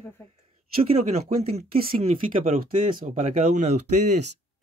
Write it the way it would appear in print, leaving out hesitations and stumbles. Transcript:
Perfecto. Yo quiero que nos cuenten qué significa para ustedes o para cada una de ustedes.